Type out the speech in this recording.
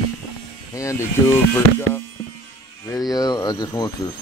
Handy tools for the shop video. I just want you to